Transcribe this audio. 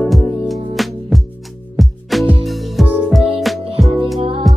Were young. We used to think we had it all.